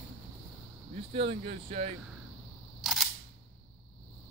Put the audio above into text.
You're still in good shape.